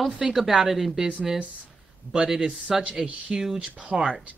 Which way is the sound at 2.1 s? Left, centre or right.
Right.